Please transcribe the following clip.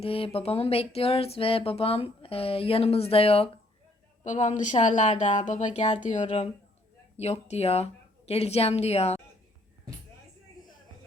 Babamı bekliyoruz ve babam yanımızda yok. Babam dışarılarda. Baba gel diyorum. Yok diyor. Geleceğim diyor.